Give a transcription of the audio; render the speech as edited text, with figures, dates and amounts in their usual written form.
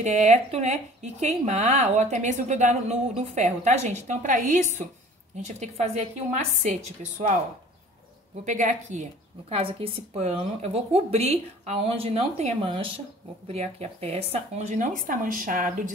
Direto, né? E queimar ou até mesmo grudar no ferro, tá, gente? Então, pra isso, a gente vai ter que fazer aqui um macete, pessoal. Vou pegar aqui, no caso aqui, esse pano, eu vou cobrir aonde não tem a mancha, vou cobrir aqui a peça, onde não está manchado.